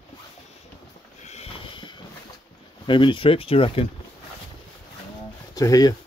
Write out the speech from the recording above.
How many trips do you reckon to here?